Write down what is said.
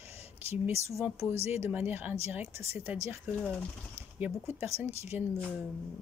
qui m'est souvent posée de manière indirecte, c'est-à-dire que il y a beaucoup de personnes qui viennent me